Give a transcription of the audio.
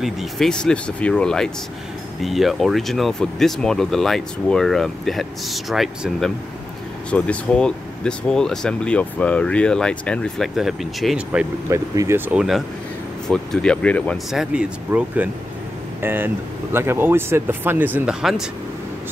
The facelift Cefiro lights. The original for this model, the lights were, they had stripes in them. So this whole assembly of rear lights and reflector have been changed by the previous owner to the upgraded one. Sadly, it's broken. And like I've always said, the fun is in the hunt.